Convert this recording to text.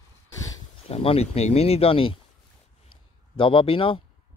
Aztán van itt még Mini Dani, Davabina.